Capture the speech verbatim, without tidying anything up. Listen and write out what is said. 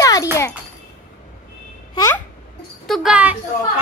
आ रही है, हैं? तो गाय।